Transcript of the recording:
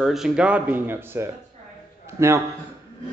And God being upset. Now,